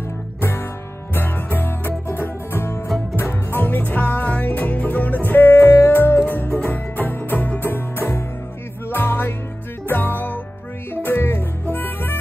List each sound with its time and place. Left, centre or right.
0.4 s music: left
11.7 s harmonica: left